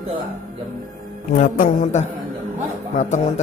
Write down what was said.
Matang mentah. Matang mentah.